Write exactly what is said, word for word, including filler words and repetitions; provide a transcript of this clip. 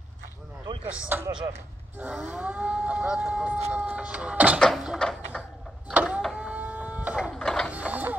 Только с нажатым. Обратно просто так вот защелкнуть.